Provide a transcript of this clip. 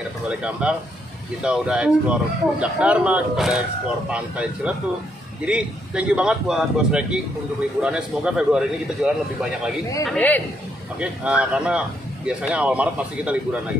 Depan Balai Kambang. Kita udah explore Puncak Dharma, kita udah explore Pantai Ciletuh. Jadi thank you banget buat Bos Reki untuk liburannya. Semoga Februari ini kita jualan lebih banyak lagi. Amin. Oke, karena biasanya awal Maret pasti kita liburan lagi.